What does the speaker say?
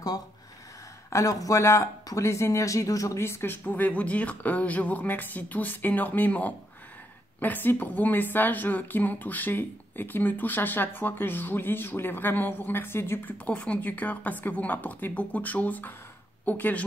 D'accord? Alors voilà pour les énergies d'aujourd'hui ce que je pouvais vous dire. Je vous remercie tous énormément. Merci pour vos messages qui m'ont touchée et qui me touchent à chaque fois que je vous lis. Je voulais vraiment vous remercier du plus profond du cœur parce que vous m'apportez beaucoup de choses auxquelles je